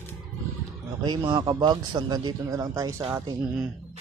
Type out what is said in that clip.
Okay mga kabags, hanggang dito na lang tayo sa ating